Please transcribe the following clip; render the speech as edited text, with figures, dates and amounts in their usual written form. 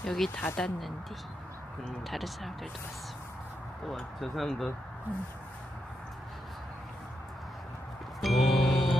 여기 닫았는디. 다른 사람들도 왔어. 또 와, 저 사람도. 응.